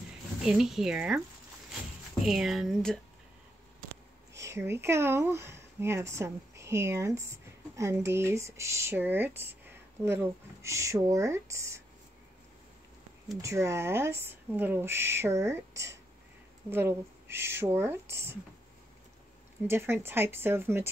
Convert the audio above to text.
in here. And here we go. We have some pants, undies, shirts, little shorts, dress, little shirt, little shorts, different types of material.